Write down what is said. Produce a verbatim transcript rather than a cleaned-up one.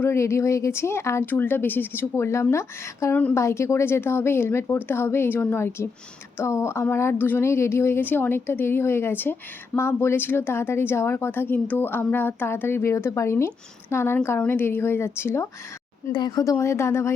Ready হয়ে গেছি। আর চুলটা বেশি কিছু করলাম না, কারণ বাইকে করে যেতে হবে, হেলমেট পরতে হবে, এই জন্য আর কি। তো আমার আর দুজনেই রেডি হয়ে গেছি, অনেকটা দেরি হয়ে গেছে। মা বলেছিল তাড়াতাড়ি যাওয়ার কথা, কিন্তু আমরা তাড়াতাড়ি বেরোতে পারিনি, নানান কারণে দেরি হয়ে যাচ্ছিলো। দেখো তোমাদের দাদাভাই।